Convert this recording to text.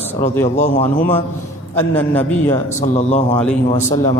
رضي الله عنهما، أن النبي صلى الله عليه وسلم.